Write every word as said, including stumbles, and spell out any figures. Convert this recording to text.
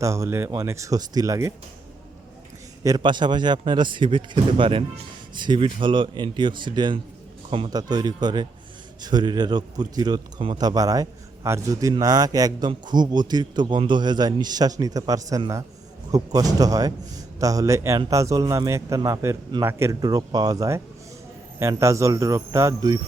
তাহলে অনেক স্বস্তি লাগে। এর পাশাপাশি আপনারা সিভিট খেতে পারেন। সিভিট হলো অ্যান্টিঅক্সিডেন্ট ক্ষমতা তৈরি করে, শরীরে রোগ প্রতিরোধ ক্ষমতা বাড়ায়। আর যদি নাক একদম খুব অতিরিক্ত বন্ধ হয়ে যায়, নিঃশ্বাস নিতে পারছেন না, খুব কষ্ট হয়, তাহলে অ্যান্টাজল নামে একটা নাকের নাকের ড্রপ পাওয়া যায়। অ্যান্টাজল ড্রপটা দুই।